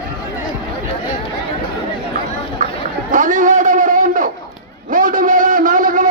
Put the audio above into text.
17వ round 3400.